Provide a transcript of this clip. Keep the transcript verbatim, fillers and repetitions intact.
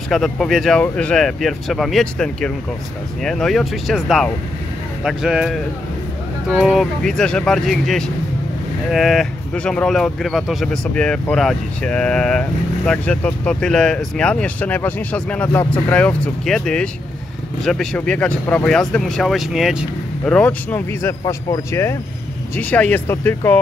Przykład odpowiedział, że pierw trzeba mieć ten kierunkowskaz, nie? No i oczywiście zdał. Także tu widzę, że bardziej gdzieś e, dużą rolę odgrywa to, żeby sobie poradzić. E, także to, to tyle zmian. Jeszcze najważniejsza zmiana dla obcokrajowców. Kiedyś, żeby się ubiegać o prawo jazdy, musiałeś mieć roczną wizę w paszporcie. Dzisiaj jest to tylko